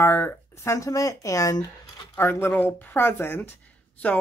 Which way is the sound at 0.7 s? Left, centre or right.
Left.